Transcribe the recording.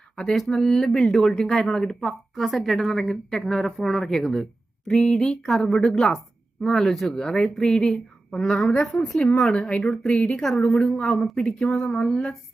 അത്യാവശ്യം നല്ല ബിൽഡ് ക്വാളിറ്റിയും കാര്യങ്ങളൊക്കെ ഇട്ട് പക്ക സെറ്റായിട്ടാണ് ഇറങ്ങി ടെക്നോയുടെ ഫോൺ ഇറക്കിയേക്കുന്നത്. 3D curved glass ഒന്ന് ആലോചിച്ച് നോക്ക്. അതായത് 3D, ഒന്നാമത്തെ ഫോൺ സ്ലിം ആണ്, അതിന്റെ കൂടെ 3D കർവ്ഡും കൂടി ആകുമ്പോൾ പിടിക്കുമ്പോൾ നല്ല.